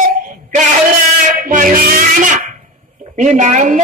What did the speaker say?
కాదురా మా నాన్న. మీ నాన్న.